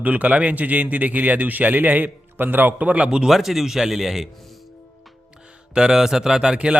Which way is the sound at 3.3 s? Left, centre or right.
Centre.